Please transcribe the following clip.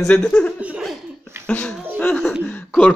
Benzedi.